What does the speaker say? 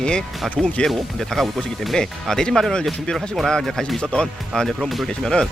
좋은 기회로 이제 다가올 것이기 때문에 내 집 마련을 이제 준비를 하시거나 이제 관심이 있었던 이제 그런 분들 계시면은.